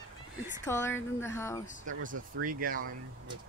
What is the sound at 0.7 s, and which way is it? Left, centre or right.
Speech, centre.